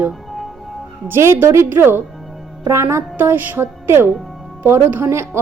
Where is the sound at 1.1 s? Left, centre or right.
Right.